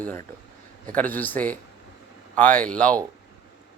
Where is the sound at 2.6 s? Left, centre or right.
Centre.